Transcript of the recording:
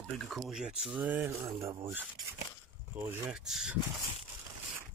Bigger courgettes there. Look at them bad boys. Courgettes.